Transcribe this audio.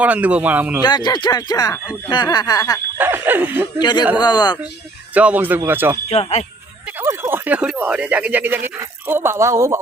পড়ান দেবো মারা মনে হচ্ছে। চ চ চ চ চ দেখবো বক্স। চ বক্স দেখবো, চ। চ আয়। ওরে ওরে ওরে, যাকে যাকে যাকে, ও বাবা ও বাবা।